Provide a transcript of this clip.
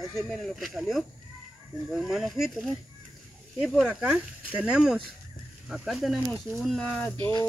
Así miren lo que salió. Un buen manojito, miren. Y por acá tenemos una, dos.